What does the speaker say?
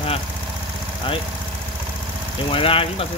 Ha. Đấy. Thì ngoài ra chúng ta sẽ